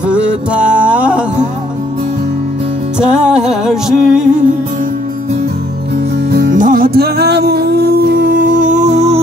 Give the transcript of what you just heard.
Veux partager notre amour.